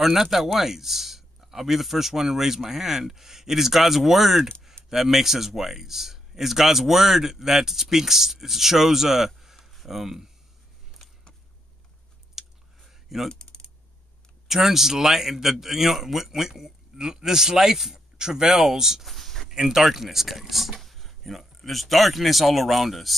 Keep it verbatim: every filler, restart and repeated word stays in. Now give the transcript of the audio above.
Are not that wise. I'll be the first one to raise my hand. It is God's word that makes us wise. It's God's word that speaks, shows, uh, um, you know, turns light, the, you know, when, when, this life travails in darkness, guys. You know, there's darkness all around us.